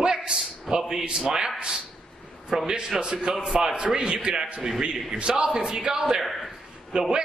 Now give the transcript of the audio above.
Wicks of these lamps from Mishnah Sukkot 5:3, you can actually read it yourself if you go there. The